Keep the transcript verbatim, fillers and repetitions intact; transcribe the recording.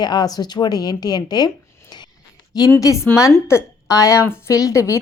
ఆ switch word ఏంటి అంటే, in this month I am filled with.